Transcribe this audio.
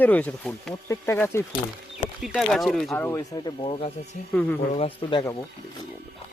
রয়েছে তো ফুল, প্রত্যেকটা গাছেই ফুল, প্রতিটা গাছে রয়েছে ফুল। আর ওই সাইডে বড় গাছ আছে, বড় গাছ তো দেখাবো। দেখুন বন্ধুরা।